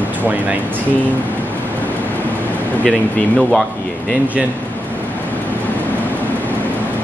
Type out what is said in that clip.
2019. We're getting the Milwaukee 8 engine.